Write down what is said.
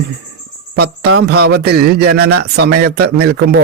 10-ാം ഭാവത്തിൽ ജനന സമയത്ത് നിൽക്കുമ്പോൾ.